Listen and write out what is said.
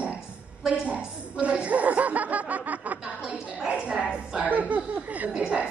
Latex. What did I say? Not latex. Latex. Sorry. Latex.